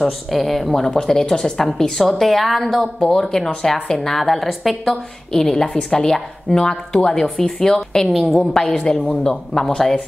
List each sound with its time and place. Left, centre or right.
0.0 s a woman's voice: centre
1.0 s a woman's voice: centre
1.6 s a woman's voice: centre
3.0 s a woman's voice: centre
8.1 s a woman's voice: centre
8.5 s a woman's voice: centre